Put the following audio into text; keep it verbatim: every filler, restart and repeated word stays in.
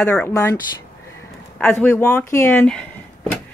At lunch. As we walk in,